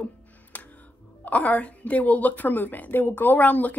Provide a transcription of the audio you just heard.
Are they will look for movement. They will go around looking.